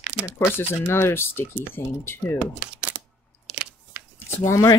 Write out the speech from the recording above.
And of course there's another sticky thing too. So Walmart